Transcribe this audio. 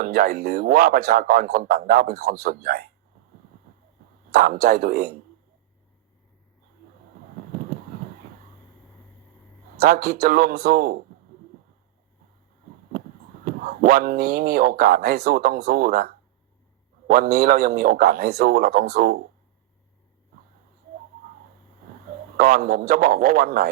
ใหญ่หรือว่าประชากรคนต่างด้าวเป็นคนส่วนใหญ่ ถามใจตัวเอง ถ้าคิดจะร่วมสู้ วันนี้มีโอกาสให้สู้ต้องสู้นะ วันนี้เรายังมีโอกาสให้สู้เราต้องสู้ ก่อนผมจะบอกว่าวันไหน